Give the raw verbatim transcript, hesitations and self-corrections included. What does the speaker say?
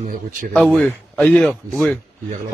Ah oui, ailleurs, oui.